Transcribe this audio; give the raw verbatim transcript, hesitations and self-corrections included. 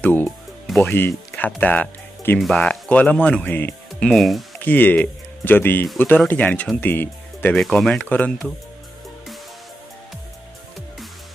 ତୁ ବହି, ଖାତା କିମ୍ବା କଲମ ନୁହେଁ, ମୁଁ କିଏ? ଯଦି ଉତ୍ତରଟି ଜାଣିଛନ୍ତି, ତେବେ କମେଣ୍ଟ କରନ୍ତୁ।